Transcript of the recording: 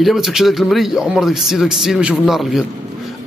الا ما تفكش هذاك المري عمر داك السيد ما يشوف النار الأبيض.